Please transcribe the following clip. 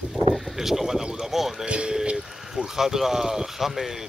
יש כמובן עוד המון, פול חדרה, חמד.